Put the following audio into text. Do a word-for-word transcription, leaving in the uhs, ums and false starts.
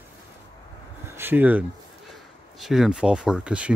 She didn't, she didn't fall for it because she